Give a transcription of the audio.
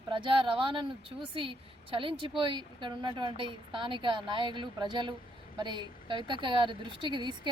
ప్రజా రవాణాను చూసి చలించిపోయి ఇక్కడ ఉన్నటువంటి స్థానిక నాయకులు, ప్రజలు మరి కవితక్క గారి దృష్టికి.